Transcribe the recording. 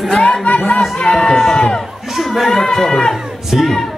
Pardon, pardon. You should make that cover. Sí.